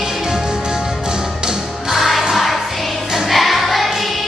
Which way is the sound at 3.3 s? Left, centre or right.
Centre.